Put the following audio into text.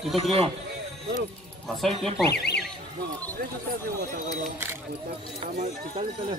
Quinto trío. Las 6, tiempo. Bueno, eso se hace.